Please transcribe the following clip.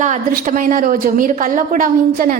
అదృష్టమైన రోజు. మీరు కల్లో కూడా ఊహించని.